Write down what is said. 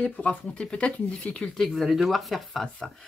Pour affronter peut-être une difficulté que vous allez devoir faire face.